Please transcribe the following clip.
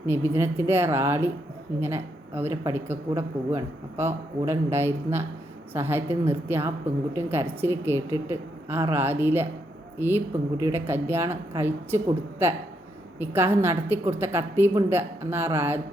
നബിദിനത്തിന്റെ rally ഇങ്ങനെ അവരെ പഠിക്കക്കൂടെ പോവുകയാണ്. അപ്പോൾ കൂടെ ഉണ്ടായിരുന്ന സഹായത്തിന് നിർത്തി ആ പെൺകുട്ടിയും കരച്ചിൽ കേട്ടിട്ട് ആ റാലിയിലെ ഈ പെൺകുട്ടിയുടെ കല്യാണം കഴിച്ച് കൊടുത്ത, നിക്കാഹ് നടത്തി കൊടുത്ത ഖത്തീബുണ്ട് അന്ന് ആ.